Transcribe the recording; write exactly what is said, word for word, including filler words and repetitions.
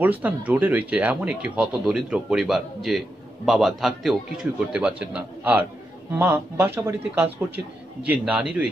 কবরস্থান রোডে রয়েছে এমন একটি হতদরিদ্র পরিবার যে বাবা থাকতেও কিছুই করতে পারছেন না, আর মা বাসা বাড়িতে কাজ করছেন, যে নানি রয়েছে।